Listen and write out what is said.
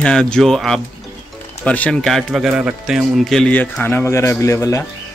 है जो आप पर्शियन कैट वगैरह रखते हैं उनके लिए खाना वगैरह अवेलेबल है।